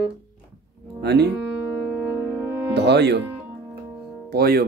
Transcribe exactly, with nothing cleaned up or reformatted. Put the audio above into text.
अनि ध यो प यो।